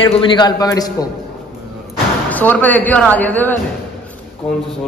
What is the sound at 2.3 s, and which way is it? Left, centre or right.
A man's voice, centre.